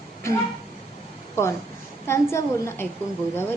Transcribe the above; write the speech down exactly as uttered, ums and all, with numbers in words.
पण त्यांचं बोलणं ऐकून गोदावरी.